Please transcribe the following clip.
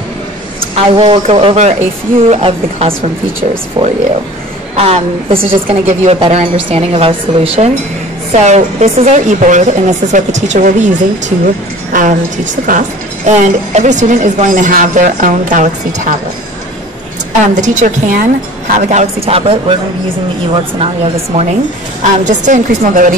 I will go over a few of the classroom features for you. This is just going to give you a better understanding of our solution. So this is our eBoard, and this is what the teacher will be using to teach the class. And every student is going to have their own Galaxy tablet. The teacher can have a Galaxy tablet. We're going to be using the eBoard scenario this morning just to increase mobility.